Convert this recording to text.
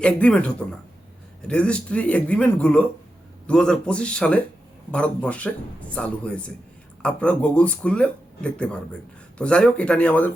Agreement হতো না। Registry এগ্রিমেন্টগুলো 2025 সালে ভারতবর্ষে চালু হয়েছে। আপনারা গুগলস খুললেও দেখতে পারবেন। তো যাই হোক, এটা নিয়ে আমাদের।